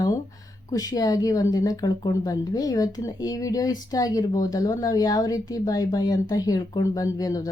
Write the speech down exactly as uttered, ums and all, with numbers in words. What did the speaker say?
ನಾವು ಖುಷಿಯಾಗಿ ಒಂದಿನ ಕಳ್ಕೊಂಡು ಬಂದ್ವಿ. ಇವತ್ತಿನ ಈ ವಿಡಿಯೋ ಇಷ್ಟ ಆಗಿರ್ಬೋದಲ್ವ? ನಾವು ಯಾವ ರೀತಿ ಬಾಯ್ ಬಾಯ್ ಅಂತ ಹೇಳ್ಕೊಂಡು ಬಂದ್ವಿ ಅನ್ನೋದನ್ನು.